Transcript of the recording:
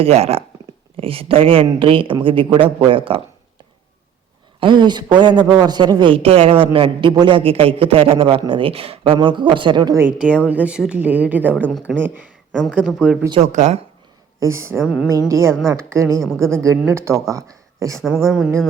കയറാം. ഇതാണ് എൻട്രി. നമുക്ക് ഇതിൽ കൂടെ പോയേക്കാം. അത് ഗൈസ്, പോയി വന്നപ്പോൾ കുറച്ച് നേരം വെയിറ്റ് ചെയ്യാനാണ് പറഞ്ഞത്. അടിപൊളിയാക്കി കൈക്ക് തരാമെന്ന് പറഞ്ഞത്. അപ്പോൾ നമ്മൾക്ക് കുറച്ച് നേരം ഇവിടെ വെയിറ്റ് ചെയ്യാൻ. ഗൈസ്, ഒരു ലേഡി ഇതവിടെ നിൽക്കണ്. നമുക്കൊന്ന് പേടിപ്പിച്ച് നോക്കാം. ഗൈസ്, മെയിൻ ചെയ്യാതെ നടക്കുകയാണ്. നമുക്കൊന്ന് ഗണ്ണെടുത്ത് നോക്കാം. ഗൈസ്, നമുക്ക് മുന്നേ.